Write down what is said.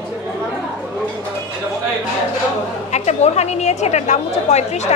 একটা বোরহানি নিয়েছি, এটার দাম হচ্ছে 35 টাকা।